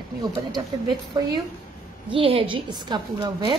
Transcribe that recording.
Let me open it up a bit for you. ये है जी इसका पूरा वेब।